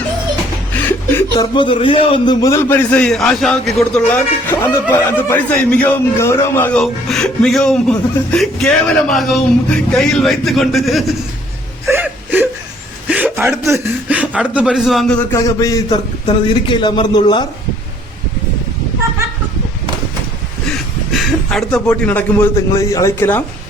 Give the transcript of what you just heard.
தற்போது ரியா வந்து முதல் பரிசை ஆஷாவுக்கு கொடுத்துள்ளார். அந்த பரிசை மிகவும் கௌரவமாகவும் மிகவும் கேவலமாகவும் கையில் வைத்துக் கொண்டு அடுத்த பரிசு வாங்குவதற்காக போய் தனது இருக்கையில் அமர்ந்துள்ளார். அடுத்த போட்டி நடக்கும்போது தங்களை அழைக்கலாம்.